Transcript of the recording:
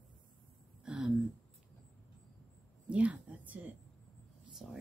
Yeah, that's it. Sorry.